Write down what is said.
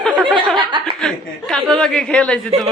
কাটার আগে খেয়ে লাইছি তো।